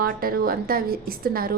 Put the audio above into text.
Water అంతా ఇస్తున్నారు.